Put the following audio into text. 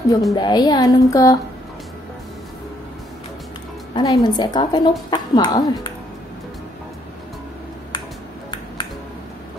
Dùng để nâng cơ. Ở đây mình sẽ có cái nút tắt mở.